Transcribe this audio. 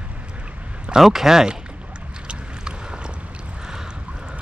Okay.